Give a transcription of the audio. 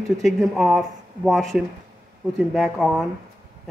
To take them off, wash them, put them back on.